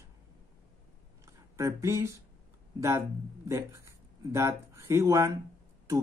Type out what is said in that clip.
Replies that he want to.